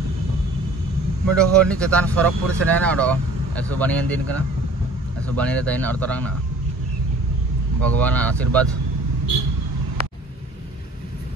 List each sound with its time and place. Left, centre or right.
1.3 s speech: centre
7.8 s speech: centre